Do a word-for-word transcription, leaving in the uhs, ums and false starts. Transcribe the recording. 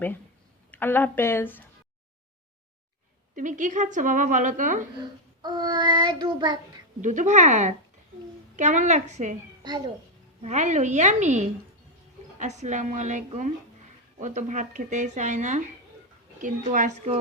আল্লাহ হাফেজ। তুমি কি খাচ্ছ বাবা বলো তো? দুধ ভাত। দুধ ভাত কেমন লাগছে? ভালো। ভালো, ইয়ামি। আসসালামু আলাইকুম। ও তো ভাত খেতেই চায় না, কিন্তু আজকে।